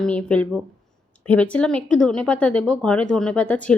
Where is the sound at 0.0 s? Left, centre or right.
Centre.